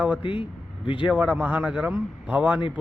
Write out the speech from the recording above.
అమరావతి, విజయవాడ మహానగరం, భవానీపురం.